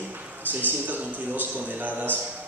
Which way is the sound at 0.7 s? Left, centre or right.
Right.